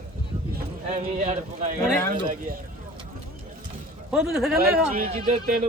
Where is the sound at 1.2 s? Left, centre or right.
Right.